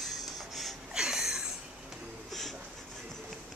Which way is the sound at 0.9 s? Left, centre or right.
Centre.